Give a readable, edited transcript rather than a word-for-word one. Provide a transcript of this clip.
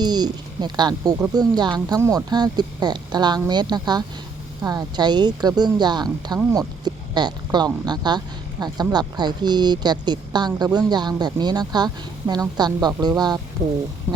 ในการปูกระเบื้องยางทั้งหมด 58 ตารางเมตรนะคะ ใช้กระเบื้องยางทั้งหมด 18 กล่องนะคะสำหรับใครที่จะติดตั้งกระเบื้องยางแบบนี้นะคะ แม่น้องซันบอกเลยว่าปู